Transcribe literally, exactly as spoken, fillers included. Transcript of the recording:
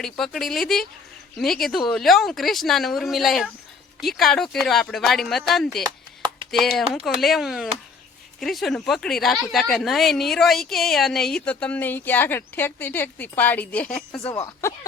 પકડી લીધી. મેં કીધું લ્યો, હું કૃષ્ણાને ઉર્મિલાએ કિકાડો કર્યો આપણે વાડીમાં હતા ને તે તે હું કહું લે હું કૃષ્ણને પકડી રાખું. તા કે નહીં, નીરો ઈ કે, અને ઈ તો તમને ઈ કે આગળ ઠેકતી ઠેકતી પાડી દે. જુઓ.